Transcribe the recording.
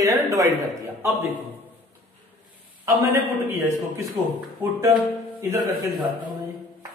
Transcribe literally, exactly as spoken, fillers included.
Divide कर दिया। अब देखो, अब मैंने पुट किया इसको, किसको पुट, इधर करके दिखाता हूं मैं।